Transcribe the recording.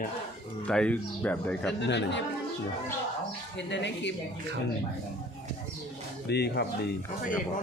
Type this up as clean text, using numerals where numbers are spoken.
ใจแบบใดครับ นั่นเอง เห็นแต่ในคลิป ดีครับดี ครับผม